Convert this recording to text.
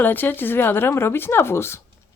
Lecieć z wiadrem robić nawóz.